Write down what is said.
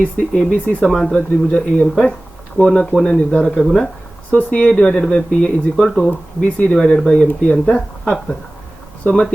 ABC ಸಮಾಂತರ ತ್ರಿಭುಜ AMP, ಕೋನ ಕೋನ ನಿರ್ಧಾರಕ ಗುಣ. So CA divided by PA is equal to BC divided by MP ಅಂತ ಆಗ್ತದೆ. ಸೊ ಮತ್ತು.